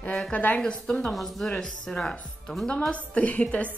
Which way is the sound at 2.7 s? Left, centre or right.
Left.